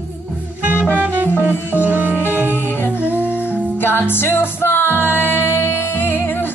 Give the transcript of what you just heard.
Got to find.